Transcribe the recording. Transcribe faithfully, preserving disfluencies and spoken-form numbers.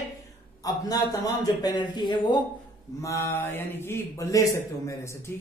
अपना तमाम जो पेनल्टी है वो यानी कि ले सकते हो मेरे से, ठीक।